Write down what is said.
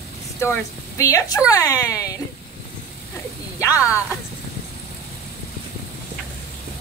Stores via train. Yeah.